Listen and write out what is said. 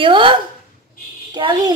क्या भी।